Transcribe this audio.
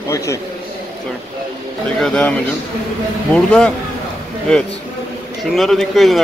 Okay. Sorry. Tekrar devam ediyorum. Burada, evet. Şunlara dikkat edin.